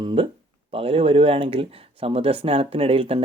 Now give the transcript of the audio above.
പകൽ വരികയാണെങ്കിൽ സമുദ്രസ്നാനത്തിനിടയിൽ തന്നെ.